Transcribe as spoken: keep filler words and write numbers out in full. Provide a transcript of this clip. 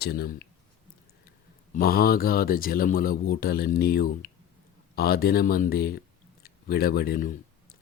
వచనం. మహాగాధ జలముల ఊటలన్నీయు ఆ దినమందే విడబడెను.